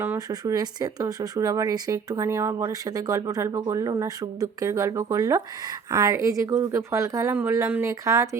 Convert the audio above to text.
আমার শ্বশুর এসছে, তো শ্বশুর আবার এসে একটুখানি আমার বরের সাথে গল্প টল্প করলো, ওনার সুখ দুঃখের গল্প করলো। আর এই যে গরুকে ফল খাওয়ালাম, বললাম নে খা তুই।